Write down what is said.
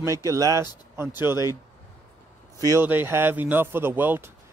Make it last until they feel they have enough of the weld.